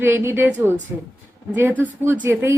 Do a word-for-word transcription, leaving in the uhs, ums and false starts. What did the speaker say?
Rainy day চলছে, যেহেতু school যেতেই।